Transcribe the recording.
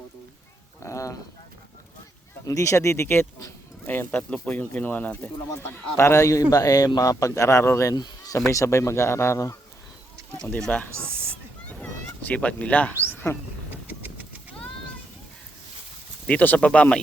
Ah, hindi siya didikit. Ayan, tatlo po yung kinuha natin. Para yung iba eh makapag-araro rin. Sabay-sabay mag-aararo. O, diba? Sipag nila. Dito sa baba,